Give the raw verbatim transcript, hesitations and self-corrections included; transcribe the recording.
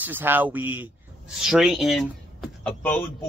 This is how we straighten a bowed board.